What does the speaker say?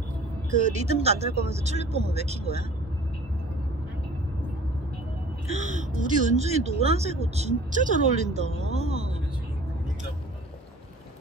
그 리듬도 안 탈 거면서 튤립폼은 왜 킨 거야? 우리 은준이 노란색 옷 진짜 잘 어울린다. 지금 공룡.